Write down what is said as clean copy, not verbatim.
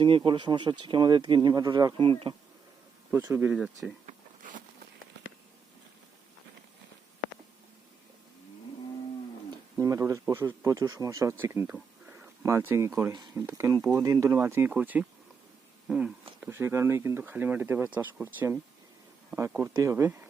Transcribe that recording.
করলে সমস্যা হচ্ছে কি, আমাদের এদিকে নিমাটোডের আক্রমণটা প্রচুর বেড়ে যাচ্ছে। নিমাটোডের প্রচুর প্রচুর সমস্যা হচ্ছে কিন্তু মালচিং করে, কিন্তু কেন বহুদিন ধরে মালচিং করছি, তো সেই কারণেই কিন্তু খালি মাটিতে আবার চাষ করছি আমি, আর করতেই হবে।